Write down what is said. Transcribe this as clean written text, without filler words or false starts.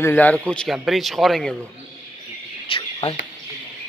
Lari ko'chgan. Birinchi qoringa bu. Qani.